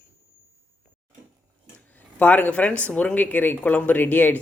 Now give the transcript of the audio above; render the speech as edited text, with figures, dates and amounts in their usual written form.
பாருங்கள் ஃப்ரெண்ட்ஸ், முருங்கைக்கீரை குழம்பு ரெடி ஆகிடுச்சு.